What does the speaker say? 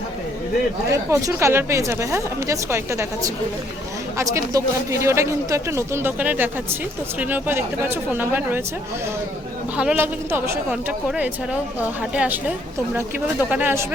এর প্রচুর কালার পেয়ে যাবে। হ্যাঁ, আমি জাস্ট কয়েকটা দেখাচ্ছি খুলে। আজকের ভিডিওটা কিন্তু একটা নতুন দোকানে দেখাচ্ছি। তো স্ক্রিনের উপর দেখতে পাচ্ছ ফোন নাম্বার রয়েছে, ভালো লাগলে কিন্তু অবশ্যই কন্ট্যাক্ট করো। এছাড়াও হাটে আসলে তোমরা কীভাবে দোকানে আসবে।